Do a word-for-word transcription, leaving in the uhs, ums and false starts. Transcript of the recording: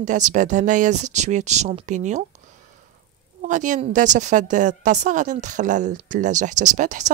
نديرها تبرد. هنايا زدت شوية الشامبينيون وغادي نديرها في هاد الطاسه، غادي ندخلها للثلاجه حتى تبرد حتى.